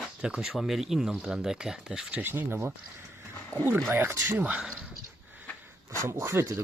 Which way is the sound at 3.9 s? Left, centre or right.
Right.